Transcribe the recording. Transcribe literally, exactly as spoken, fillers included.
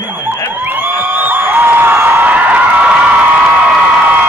M P S S.